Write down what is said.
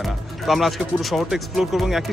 না। তো আমরা আজকে পুরো শহরটা এক্সপ্লোর করবো এবং একই